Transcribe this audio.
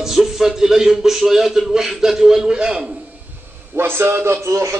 زفت إليهم بشريات الوحدة والوئام، وسادت روح.